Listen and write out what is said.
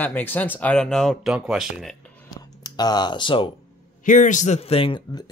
That makes sense. I don't know. Don't question it. So here's the thing.